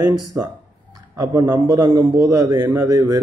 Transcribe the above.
தான். அப்போ நம்புறாங்கும் போது அது என்னது?